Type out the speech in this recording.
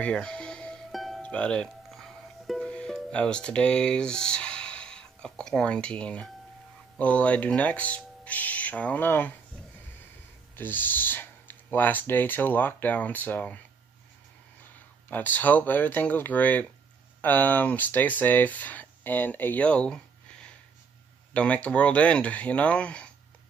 Here. That's about it. That was today's of quarantine. What will I do next? I don't know. This is last day till lockdown, so let's hope everything goes great. Stay safe, and yo, don't make the world end, you know?